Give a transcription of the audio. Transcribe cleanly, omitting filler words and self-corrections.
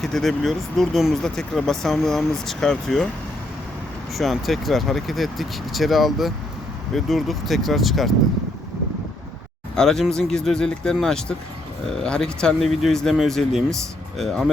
Edebiliyoruz. Durduğumuzda tekrar basamağımızı çıkartıyor. Şu an tekrar hareket ettik. İçeri aldı ve durduk, tekrar çıkarttı. Aracımızın gizli özelliklerini açtık. Hareket halinde video izleme özelliğimiz.